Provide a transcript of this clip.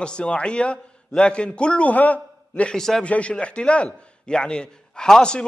الصناعية، لكن كلها لحساب جيش الاحتلال. يعني حاصل.